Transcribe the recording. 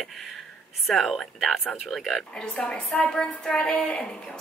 So that sounds really good. I just got my sideburns threaded and they feel